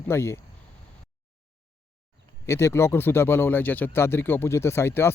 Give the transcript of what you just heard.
नाहीये. येथे एक लॉकर सुद्धा बनवला आहे, ज्याच्यात चादरी किंवा पूजेचं साहित्य.